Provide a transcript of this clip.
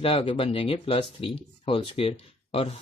के बन जाएंगे +3 होल स्क्वायर। और।